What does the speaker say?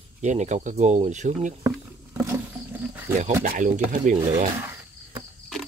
Với này câu cá gô mình sướng nhất. Giờ hốt đại luôn chứ hết viên lựa.